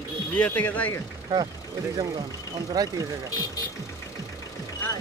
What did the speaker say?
নিয়ে থেকে যাই। হ্যাঁ, ওইদিকে যাবো, অন্তর রাইতে গেছে।